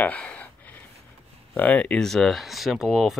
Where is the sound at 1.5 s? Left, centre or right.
Left.